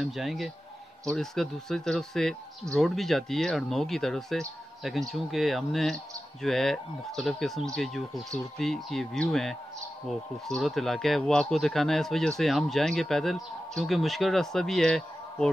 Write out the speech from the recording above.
हम जाएंगे और इसका दूसरी तरफ से रोड भी जाती है अरनौ की तरफ से, लेकिन चूँकि हमने जो है मुख्तलिफ़ किस्म के जो खूबसूरती की व्यू हैं, वो खूबसूरत इलाका है, वो आपको दिखाना है, इस वजह से हम जाएंगे पैदल, चूँकि मुश्किल रास्ता भी है। और।